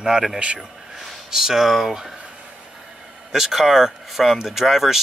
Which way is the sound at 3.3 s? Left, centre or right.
Centre.